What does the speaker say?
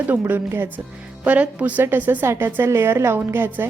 दुमडून घ्यायचं. परत पुसट असं साठ्याचं लेअर लावून घ्यायचं आहे.